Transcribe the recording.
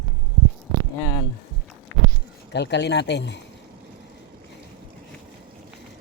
Yan. Kalkalin natin.